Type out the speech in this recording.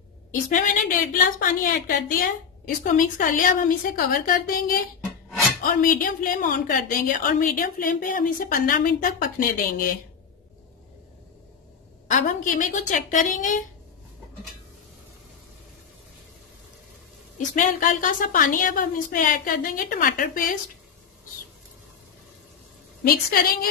इसमें मैंने 1.5 गिलास पानी ऐड कर दिया है। इसको मिक्स कर लिया। अब हम इसे कवर कर देंगे और medium flame on कर देंगे और मीडियम फ्लेम पे हम इसे 15 मिनट तक पकने देंगे। अब हम कीमे को चेक करेंगे। इसमें हल्का हल्का सा पानी है। अब हम इसमें ऐड कर देंगे टमाटर पेस्ट। मिक्स करेंगे।